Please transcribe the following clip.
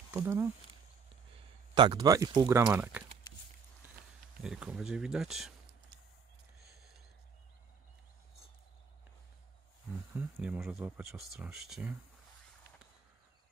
Podana? Tak, 2,5 grama NEK. Jejku, będzie widać? Nie może złapać ostrości.